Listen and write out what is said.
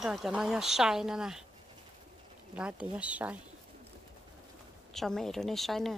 Rồi cho nó sai nữa nè. Lại thì sai. Cho mẹ rồi này sai nữa.